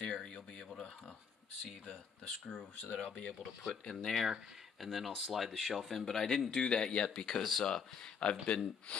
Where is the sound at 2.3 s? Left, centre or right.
Centre.